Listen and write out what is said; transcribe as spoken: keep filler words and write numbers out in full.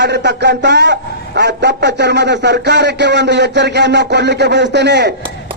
ಮಾಡಿರ್ತಕ್ಕಂತ ಆ ದಪ್ಪ ಚರ್ಮದ ಸರ್ಕಾರಕ್ಕೆ ಒಂದು ಎಚ್ಚರಿಕೆಯನ್ನ ಕೊಡ್ಲಿಕ್ಕೆ ಬಯಸ್ತೇನೆ.